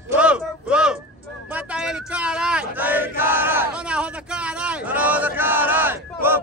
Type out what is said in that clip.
Mata ele, caralho! Mata ele, caralho! Ana Rosa, caralho! Ana Rosa, caralho!